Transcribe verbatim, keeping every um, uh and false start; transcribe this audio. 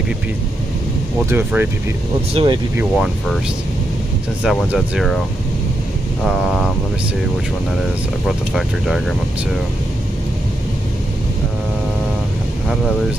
P P, we'll do it for A P P. Let's do A P P one first, since that one's at zero. Um, let me see which one that is. I brought the factory diagram up too. Uh, how did I lose